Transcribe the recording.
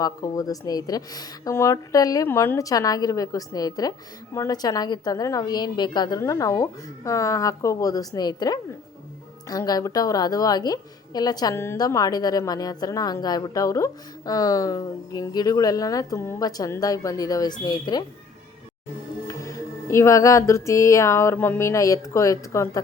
ಹಾಕ್ಕೋಬೋದು ಸ್ನೇಹಿತರೆ. ಒಟ್ಟಲ್ಲಿ ಮಣ್ಣು ಚೆನ್ನಾಗಿರಬೇಕು ಸ್ನೇಹಿತರೆ. ಮಣ್ಣು ಚೆನ್ನಾಗಿತ್ತಂದರೆ ನಾವು ಏನು ಬೇಕಾದ್ರೂ ನಾವು ಹಾಕ್ಕೋಬೋದು ಸ್ನೇಹಿತರೆ. ಹಂಗಾಗ್ಬಿಟ್ಟು ಅವ್ರು ಹದವಾಗಿ ಎಲ್ಲ ಚೆಂದ ಮಾಡಿದ್ದಾರೆ ಮನೆ ಹತ್ರನ. ಹಂಗಾಗ್ಬಿಟ್ಟು ಅವರು ಗಿಡಗಳೆಲ್ಲನ ತುಂಬ ಚೆಂದಾಗಿ ಬಂದಿದ್ದಾವೆ ಸ್ನೇಹಿತರೆ. ಇವಾಗ ಧೃತಿ ಅವ್ರ ಮಮ್ಮಿನ ಎತ್ಕೊ ಎತ್ಕೊ ಅಂತ.